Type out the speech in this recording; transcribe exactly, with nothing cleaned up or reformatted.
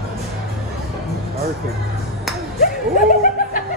Perfect. Ooh.